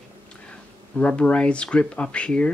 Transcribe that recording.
Rubberized grip up here.